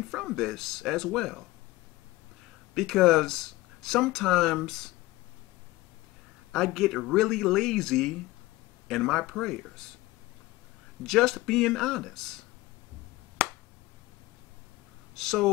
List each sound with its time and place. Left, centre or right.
0.1 s speech: centre
2.7 s speech: centre
6.5 s speech: centre
11.1 s speech: centre
13.4 s finger snapping: centre
15.1 s speech: centre